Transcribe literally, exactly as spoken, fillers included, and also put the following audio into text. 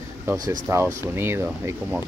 Los Estados Unidos. Y como